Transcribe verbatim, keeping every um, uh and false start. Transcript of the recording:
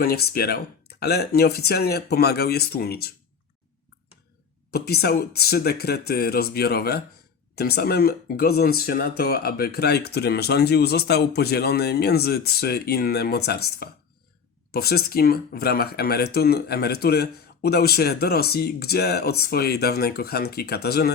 Nie wspierał, ale nieoficjalnie pomagał je stłumić. Podpisał trzy dekrety rozbiorowe, tym samym godząc się na to, aby kraj, którym rządził, został podzielony między trzy inne mocarstwa. Po wszystkim, w ramach emerytury, udał się do Rosji, gdzie od swojej dawnej kochanki Katarzyny.